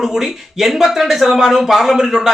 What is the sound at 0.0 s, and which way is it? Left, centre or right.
Speech, centre.